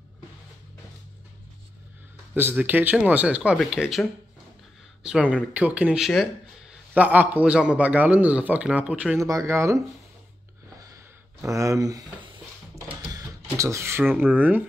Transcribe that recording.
This is the kitchen. Like I said, it's quite a big kitchen. That's where I'm going to be cooking and shit. That apple is out my back garden. There's a fucking apple tree in the back garden. Into the front room.